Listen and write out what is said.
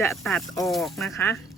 จะตัดออกนะคะ